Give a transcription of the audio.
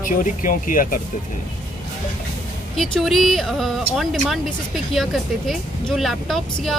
चोरी क्यों किया करते थे? ये चोरी on demand basis पे किया करते थे। जो लैपटॉप्स या